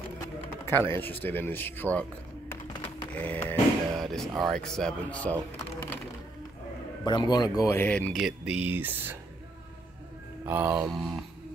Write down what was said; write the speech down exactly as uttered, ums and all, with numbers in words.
Kind of interested in this truck and uh, this R X seven. So, but I'm gonna go ahead and get these um,